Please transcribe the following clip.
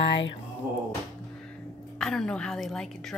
Oh. I don't know how they like it dry.